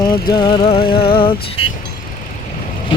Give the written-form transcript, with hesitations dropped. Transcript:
যারা আজ।